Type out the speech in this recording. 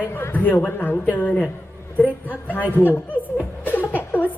เผื่อวันหลังเจอเนี่ย จะได้ทักทายถูก อย่ามาใกล้ฉันนะอย่ามาแตะตัวฉัน